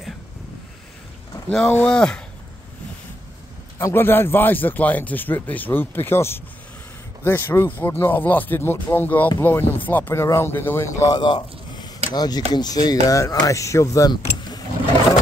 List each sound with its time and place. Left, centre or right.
1.9 s speech: centre
3.7 s a man's voice: left
11.1 s speech: left
13.2 s speech: left